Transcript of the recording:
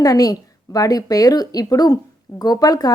వాడి పేరు ఇప్పుడు గోపాల్.